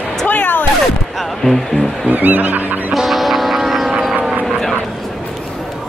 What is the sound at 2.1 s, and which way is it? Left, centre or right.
Snicker, right.